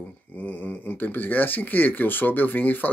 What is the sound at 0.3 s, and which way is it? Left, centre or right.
Speech, left.